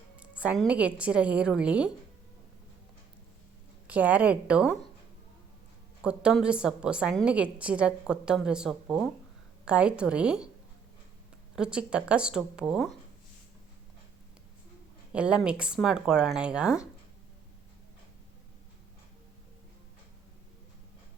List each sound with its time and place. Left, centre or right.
0.2 s a woman's voice: centre
3.8 s a woman's voice: centre
6.0 s a woman's voice: centre
11.5 s a woman's voice: centre
15.1 s a woman's voice: centre